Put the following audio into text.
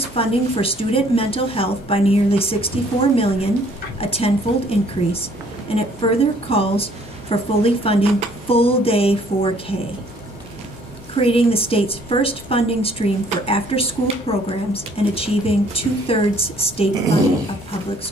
Funding for student mental health by nearly $64 million, a tenfold increase, and it further calls for fully funding full-day 4K, creating the state's first funding stream for after-school programs and achieving two-thirds state funding of public